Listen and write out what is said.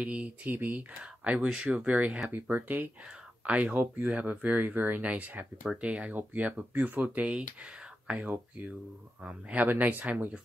TV, I wish you a very happy birthday. I hope you have a very, very nice happy birthday. I hope you have a beautiful day. I hope you have a nice time with your